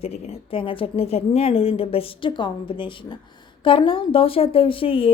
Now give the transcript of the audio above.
തേങ്ങാ ചട്നി തന്നെയാണ് ഇതിന്റെ ബെസ്റ്റ് കോമ്പിനേഷൻ. കാരണം ദോശ അത്യാവശ്യം.